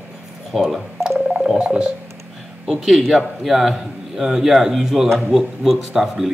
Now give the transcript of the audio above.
Call lah. Pause first. Okay, yep, yeah, usual lah, work stuff really.